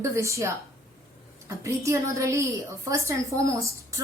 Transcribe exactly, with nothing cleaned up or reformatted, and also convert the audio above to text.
ವಿಷಯ ಪ್ರೀತಿ ಅನ್ನೋದ್ರಲ್ಲಿ first and foremost.